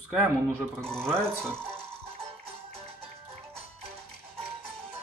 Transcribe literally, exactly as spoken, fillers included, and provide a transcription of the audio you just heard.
Пускаем, он уже прогружается.